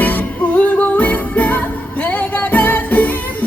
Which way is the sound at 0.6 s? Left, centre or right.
Left.